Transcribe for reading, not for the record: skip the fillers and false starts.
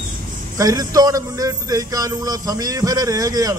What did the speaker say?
കരുത്തോടെ മുന്നോട്ട് നയിക്കാനുള്ള സമീപന രേഖയാണ്.